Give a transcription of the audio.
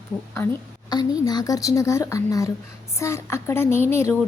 అని నాగార్జున గారు అన్నారు. సార్ అక్కడ నేనే రూడ్.